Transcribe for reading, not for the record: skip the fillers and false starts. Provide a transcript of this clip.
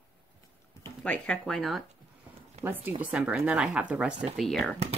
Like, heck, why not? Let's do December, and then I have the rest of the year.